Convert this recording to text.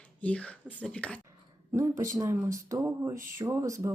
їх запікати. Ну і починаємо з того, що взбиваємо.